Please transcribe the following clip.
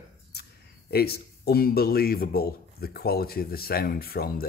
It's unbelievable the quality of the sound from